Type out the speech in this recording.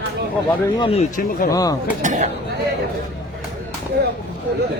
ဘာတွေငါမြင်ချင်းမခါ။